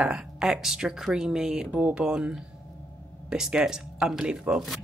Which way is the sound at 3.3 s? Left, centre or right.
Centre.